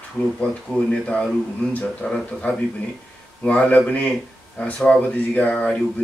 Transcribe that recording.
ठुलो पदको नेताहरू हुनुहुन्छ, तर तथापि पनि उहाँहरूलाई पनि सभापतिजीका अगाडि।